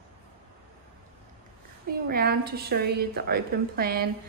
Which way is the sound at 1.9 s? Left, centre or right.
Right.